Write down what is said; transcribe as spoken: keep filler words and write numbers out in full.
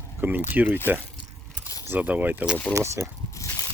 Коментуйте, задавайте вопросы.